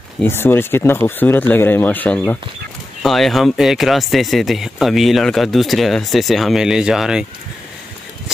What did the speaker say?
ये सूरज कितना खूबसूरत लग रहा है माशाअल्लाह। आए हम एक रास्ते से थे, अभी ये लड़का दूसरे रास्ते से हमें ले जा रहे हैं।